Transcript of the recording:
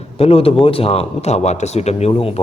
ဘယ်လိုသဘောကြောင့်ဦးတာဝတဆွေတစ်မျိုးလုံးအပေ